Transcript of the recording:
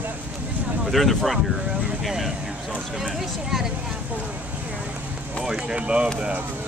But they're in the front here when we came in. You saw us come in. I wish you had an apple or a carrot. Oh, they love that.